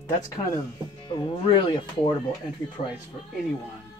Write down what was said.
That's kind of a really affordable entry price for anyone.